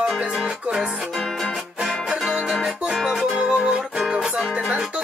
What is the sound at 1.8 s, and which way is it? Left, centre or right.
Music, centre.